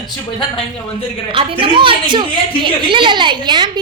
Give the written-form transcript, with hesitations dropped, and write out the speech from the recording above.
போய் தான் நான் இங்க வந்திருக்கிறேன். அது என்னமோ திருப்பி என்னை அச்சு. இதையே திங்க இல்ல இல்ல இல்ல, ஏன்?